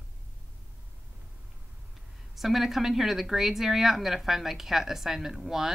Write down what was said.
So I'm going to come in here to the grades area. I'm going to find my CAT assignment 1.